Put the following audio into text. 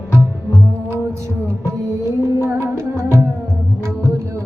মুছুকিয়া।